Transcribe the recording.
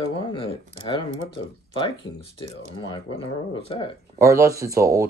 The one that had him with the Vikings still. I'm like, what in the world was that? Or unless it's an old.